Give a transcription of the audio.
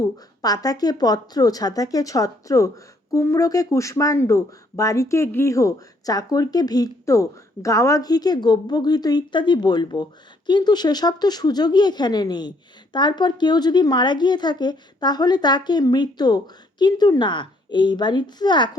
পাতাকে পত্র, ছাতাকে ছত্র, কুমড়োকে কুষ্মাণ্ড, বাড়িকে গৃহ, চাকরকে ভৃত্য, গাওয়া ঘিকে গব্যঘৃত ইত্যাদি বলবো। কিন্তু সেসব তো সুযোগই এখানে নেই। তারপর কেউ যদি মারা গিয়ে থাকে তাহলে তাকে মৃত, কিন্তু না, এই বাড়িতে তো এখন।